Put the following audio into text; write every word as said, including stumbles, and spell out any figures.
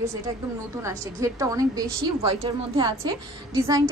এটা একদম নতুন আসছে, ঘেরটা অনেক বেশি, হোয়াইটের মধ্যে আছে ডিজাইনটা।